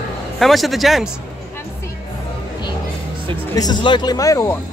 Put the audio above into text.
How much are the jams? 6. This is locally made or what?